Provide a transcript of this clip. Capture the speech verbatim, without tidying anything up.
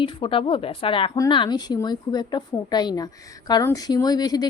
ফোটাবো ব্যাস। আর এখন না আমি সিমই খুব একটা ফোটাই না, কারণ সিমই বেশি।